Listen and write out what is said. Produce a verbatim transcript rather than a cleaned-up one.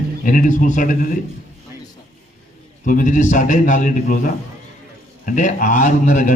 ఎన్నింటికి school start అవుతుంది? తొమ్మిదింటికి స్టార్ట్ అయ్యి నాలుగింటికి క్లోజా? అంటే ఆరున్నర.